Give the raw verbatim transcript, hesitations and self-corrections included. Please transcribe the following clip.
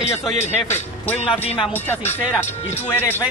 Yo soy el jefe, fue una rima mucha sincera y tú eres rey.